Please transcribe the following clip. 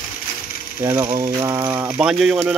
Yan o, kung abangan nyo yung ano.